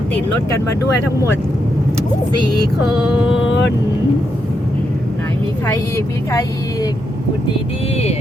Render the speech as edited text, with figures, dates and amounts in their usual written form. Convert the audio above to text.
ติดรถกันมาด้วยทั้งหมด 4 คน ไหนมีใครอีก มีใครอีก คุณดีดี้